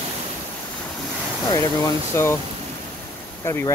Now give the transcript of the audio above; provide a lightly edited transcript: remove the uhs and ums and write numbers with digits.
All right, everyone, so gotta be